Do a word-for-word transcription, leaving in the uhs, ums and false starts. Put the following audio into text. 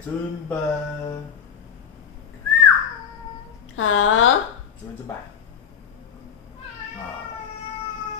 尊巴。好。这边尊巴。啊。